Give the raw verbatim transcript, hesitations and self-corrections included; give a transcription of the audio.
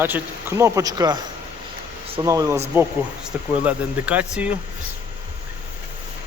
Значить, кнопочка встановлена збоку з такою L E D-індикацією.